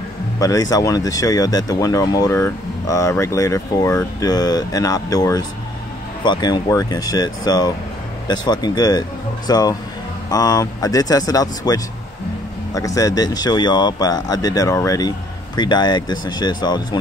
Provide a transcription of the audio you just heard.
But at least I wanted to show you that the window motor regulator for the inop doors fucking work and shit. So that's fucking good. So I did test it out the switch. Like I said, didn't show y'all, but I did that already. Pre-diag this and shit. So I just want